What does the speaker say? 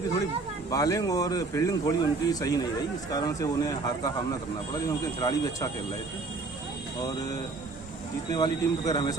थोड़ी बॉलिंग और फील्डिंग थोड़ी उनकी सही नहीं रही, इस कारण से उन्हें हार का सामना करना पड़ा। लेकिन उनके खिलाड़ी भी अच्छा खेल रहे थे और जीतने वाली टीम तो फिर हमेशा।